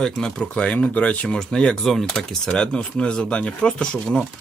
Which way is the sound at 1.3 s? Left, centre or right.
Centre.